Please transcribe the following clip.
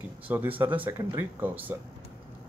So these are the secondary curves.